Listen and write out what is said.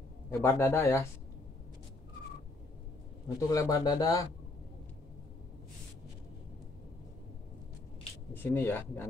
Lebar dada ya. Untuk lebar dada di sini ya, di